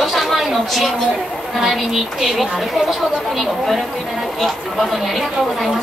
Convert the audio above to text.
乗車前の検温並びに手指のアルコール消毒にご協力いただき、誠にありがとうございました。